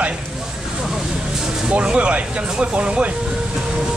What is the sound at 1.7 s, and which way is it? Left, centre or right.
Speech, right.